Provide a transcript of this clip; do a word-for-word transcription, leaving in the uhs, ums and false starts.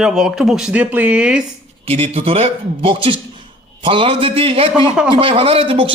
বাবা, একটু বকশি দিয়ে প্লিজ। কি দি তুই তোরে বকছিস ফাল্লার যেতি? এ তুই তুই মাই ফালারে তুই বকছিস।